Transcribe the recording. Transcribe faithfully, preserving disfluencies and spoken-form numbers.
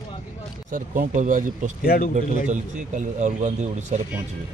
Sir, କ'ଣ କହିବେ? ଆଜି ପ୍ରସ୍ତୁତି ବୈଠକ ଚାଲିଛି, କାଲି ରାହୁଲ ଗାନ୍ଧୀ ଓଡ଼ିଶାରେ ପହଞ୍ଚିବେ।